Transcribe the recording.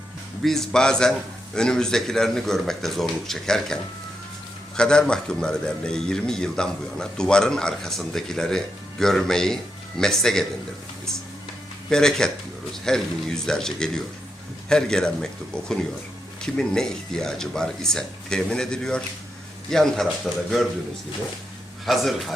Biz bazen önümüzdekilerini görmekte zorluk çekerken Kader Mahkumları Derneği 20 yıldan bu yana duvarın arkasındakileri görmeyi meslek edindirdik biz. Bereket diyoruz. Her gün yüzlerce geliyor. Her gelen mektup okunuyor. Kimin ne ihtiyacı var ise temin ediliyor. Yan tarafta da gördüğünüz gibi hazır.